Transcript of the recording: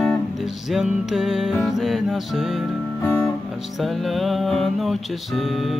Desde antes de nacer hasta el anochecer.